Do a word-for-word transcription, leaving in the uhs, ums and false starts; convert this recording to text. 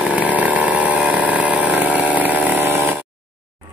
(no speech)